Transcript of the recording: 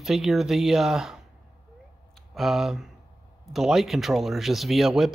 Figure the light controller just via web.